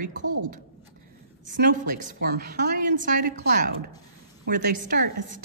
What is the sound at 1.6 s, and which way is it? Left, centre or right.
A man's voice, right.